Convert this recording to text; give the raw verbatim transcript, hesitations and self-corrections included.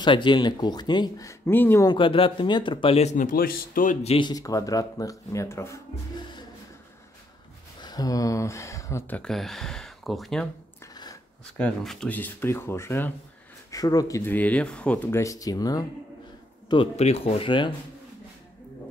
С отдельной кухней. Минимум квадратный метр, полезная площадь сто десять квадратных метров. Вот такая кухня. Скажем, что здесь в прихожей. Широкие двери, вход в гостиную. Тут прихожая.